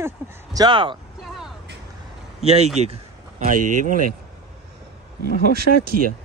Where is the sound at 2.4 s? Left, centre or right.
Right.